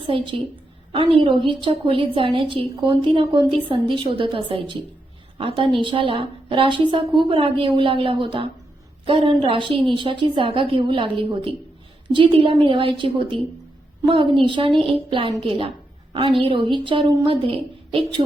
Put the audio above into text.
असायची आणि रोहितच्या खोलीत जाण्याची कोणती ना कोणती संधी शोधत असायची. आता निशाला राशीचा खूप राग येऊ लागला होता, कारण राशी निशाची जागा घेऊ लागली होती, जी तिला मिळवायची होती. मग निशाने एक प्लॅन केला आणि रोहितच्या रूममध्ये एक